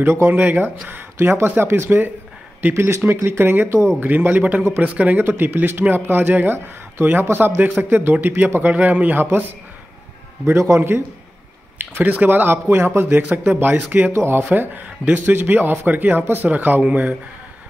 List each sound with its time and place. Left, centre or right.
0.0 s speech: right
0.3 s speech: right
1.1 s speech: right
3.3 s speech: right
4.3 s a man's voice: right
5.4 s a man's voice: right
10.4 s a man's voice: right
11.8 s a man's voice: right
12.3 s a man's voice: right